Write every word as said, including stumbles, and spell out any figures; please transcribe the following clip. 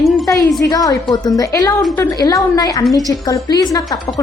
ఎంత ఈజీగా అయిపోతుందో. ఎలా ఉంటుంది, ఎలా ఉన్నాయి అన్ని చిట్కాలు? ప్లీజ్ నాకు తప్పకుండా.